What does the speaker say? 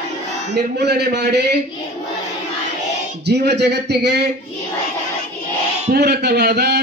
ನಿರ್ಮೂಲನೆ ಮಾಡಿ ಜೀವ ಜಗತ್ತಿಗೆ ಪೂರಕವಾದ.